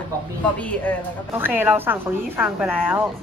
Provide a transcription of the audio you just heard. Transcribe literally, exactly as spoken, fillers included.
บ๊อบบี้ บ๊อบบี้เออแล้วก็โอเค เราสั่งของยี่ซังไปแล้ว